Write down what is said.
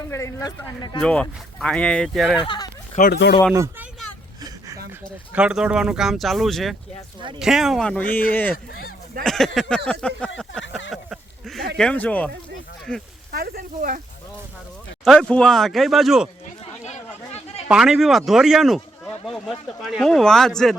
જો અહીંયા અત્યારે ખડ તોડવાનું કામ ચાલુ છે, ખેવાનું. એ કેમ છો? અય ફુવા, કઈ બાજુ પાણી પીવા? ધોરિયાનું શું વાત છે.